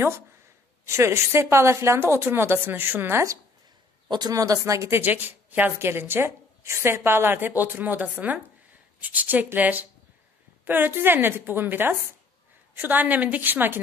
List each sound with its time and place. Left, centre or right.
0.8 s a woman's voice: right
4.1 s speech: right
5.0 s a woman's voice: right